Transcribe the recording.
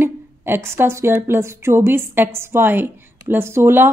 X का square plus 24xy plus 16।